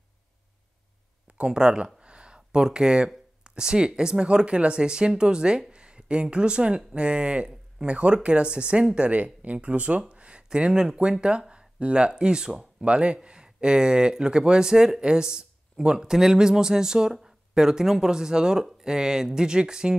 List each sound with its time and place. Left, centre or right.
1.2 s speech: centre
2.0 s a sound: centre
3.4 s speech: centre